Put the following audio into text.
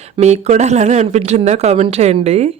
మీకు కూడా అలానే అనిపించిందా? కామెంట్ చేయండి.